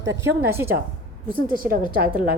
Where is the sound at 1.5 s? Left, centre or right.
Right.